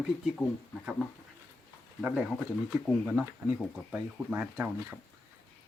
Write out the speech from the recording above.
พริกจี้กุงนะครับเนาะ อันดับแรกเขาก็จะมีจี้กุงกันเนาะอันนี้ผมก็ไปขุดมาเจ้านี้ครับ